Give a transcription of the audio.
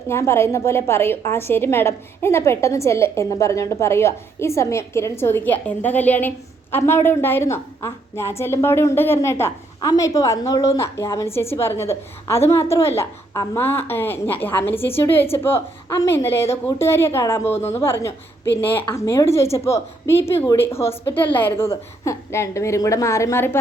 ഞാൻ പറയുന്ന പോലെ പറയൂ. ആ ശരി മാഡം, എന്നാൽ പെട്ടെന്ന് ചെല്ല് എന്ന് പറഞ്ഞുകൊണ്ട് പറയുക. ഈ സമയം കിരൺ ചോദിക്കുക, എന്താ കല്യാണി, അമ്മ അവിടെ ഉണ്ടായിരുന്നോ? ആ ഞാൻ ചെല്ലുമ്പോൾ അവിടെ ഉണ്ട് കിരണേട്ടാ, അമ്മ ഇപ്പോൾ വന്നോളൂ എന്നാ യാമിനി ചേച്ചി പറഞ്ഞത്. അതുമാത്രമല്ല, അമ്മ യാമിനി ചേച്ചിയോട് ചോദിച്ചപ്പോൾ അമ്മ ഇന്നലെ ഏതോ കൂട്ടുകാരിയെ കാണാൻ പോകുന്നു എന്ന് പറഞ്ഞു. പിന്നെ അമ്മയോട് ചോദിച്ചപ്പോൾ BP കൂടി ഹോസ്പിറ്റലിലായിരുന്നു. രണ്ടുപേരും കൂടെ മാറി മാറി.